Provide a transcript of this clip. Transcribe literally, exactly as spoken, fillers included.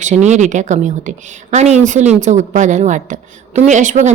लक्षणीयरित्या कमी होते आणि इन्सुलिनचं उत्पादन वाढतं. तुम्ही अश्वगंधा.